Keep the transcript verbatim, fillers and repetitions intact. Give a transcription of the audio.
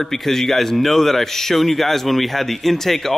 Because you guys know that I've shown you guys when we had the intake.